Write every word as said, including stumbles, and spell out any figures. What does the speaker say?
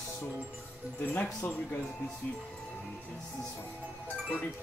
So the next level you guys can see probably is this one. Pretty.